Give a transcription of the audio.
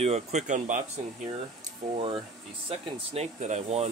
Do a quick unboxing here for the second snake that I won.